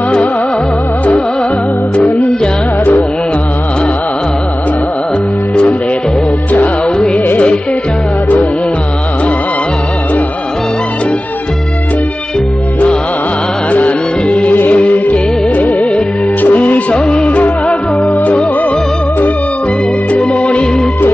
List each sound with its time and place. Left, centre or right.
2.8 s music: left
7.2 s music: left
13.7 s music: left
14.5 s music: left
16.9 s music: centre
20.4 s music: centre